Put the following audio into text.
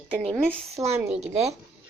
Deneyimiz slime ile ilgili.